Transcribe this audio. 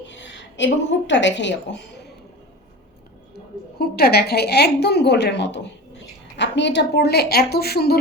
এবং হুকটা দেখাই আপু, হুকটা দেখাই, একদম গোল্ডের মতো। আপনি এটা পরলে এত সুন্দর।